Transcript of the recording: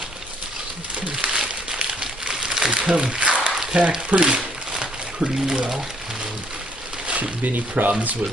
They come packed pretty well. Shouldn't be any problems with